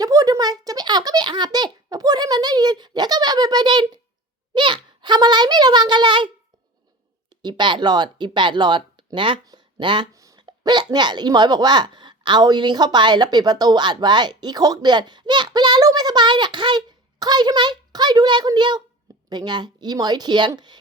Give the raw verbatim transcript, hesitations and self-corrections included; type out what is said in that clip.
จะพูดทำไม จะไปอาบก็ไม่อาบดิมาพูดให้มันได้ยิน เดี๋ยวก็ไปเป็นประเด็น เนี่ยทำอะไรไม่ระวังกันเลย อีแปดหลอด อีแปดหลอดนะ นะ เวลาเนี่ยอีหมอยบอกว่า เอาอีลิงเข้าไปแล้วปิดประตูอัดไว้ อีคกเดือน เนี่ย เวลาลูกไม่สบายเนี่ยใครค่อยใช่ไหมค่อยดูแลคนเดียว เป็นไง อีหมอยเถียง